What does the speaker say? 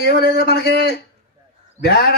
ఏమి లేదు మనకి. బేడ.